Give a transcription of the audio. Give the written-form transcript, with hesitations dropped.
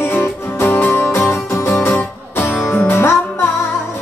In my mind.